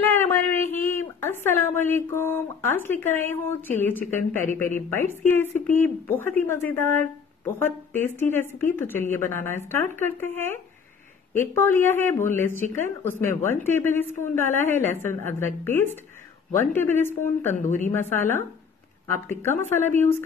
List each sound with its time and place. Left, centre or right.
0.1 s speech: centre
17.6 s a woman's voice: left
17.9 s speech: centre